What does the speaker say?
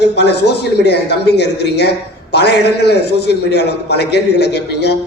பல social media என் தம்பிங்க இருக்கிறீங்க, பல இடங்கள்ல சோசியல் மீடியாவில் வந்து பல கேள்விகளை கேட்பீங்க.